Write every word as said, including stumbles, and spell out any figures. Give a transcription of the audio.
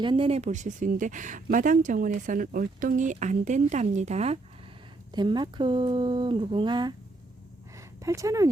년 내내 보실 수 있는데 마당 정원에서는 월동이 안 된답니다. 덴마크 무궁화 팔천 원.